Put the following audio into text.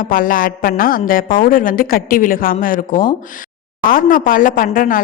பாலில் ஆட் பண்ணால் அந்த பவுடர் வந்து கட்டி விழுகாமல் இருக்கும். ஆறுன பாலில் பண்ணுறனால.